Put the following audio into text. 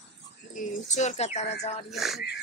चोर का तारा जा रही है।